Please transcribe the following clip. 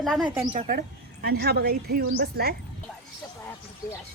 नाही त्यांच्याकडं. आणि हा बघा, इथे येऊन बसलाय. पाया पडते.